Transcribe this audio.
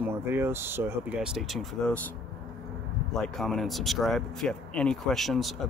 More videos, so I hope you guys stay tuned for those. Like, comment, and subscribe. If you have any questions